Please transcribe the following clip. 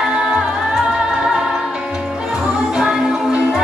Panahon, panahon.